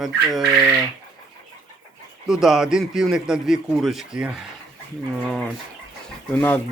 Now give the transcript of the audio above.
Ну да, один півник на дві курочки. От. У нас.